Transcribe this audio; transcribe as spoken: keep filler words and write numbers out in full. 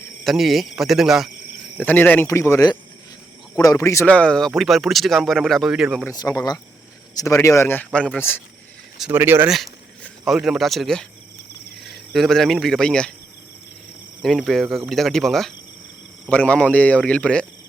தண்ணி பத்துதுங்களா? இந்த தண்ணி தான் எனக்கு பிடிக்க போவார். கூட அவர் பிடிக்க சொல்ல பிடிப்பார். பிடிச்சிட்டு காமிப்பார் நமக்கு. அப்போ வீடியோ எடுப்போம் ஃப்ரெண்ட்ஸ். வாங்க பார்க்கலாம். சித்தப்பா ரெடியாக வராருங்க. பாருங்க ஃப்ரெண்ட்ஸ், சித்தப்பா ரெடியாக வராரு. அவர்கிட்ட நம்ம டார்ச் இருக்குது. இது வந்து பார்த்தீங்கன்னா மீன் பிடிக்கிற பையங்க. இந்த மீன் இப்போ இப்படி தான் கட்டிப்பாங்க. பாருங்க, மாமா வந்து அவருக்கு ஹெல்ப்பரு.